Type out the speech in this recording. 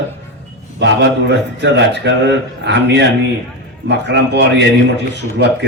बाबा दुराजीचं राजकारण आम्ही आणि मकराम पवार यांनी म्हटलं सुरुवात केली.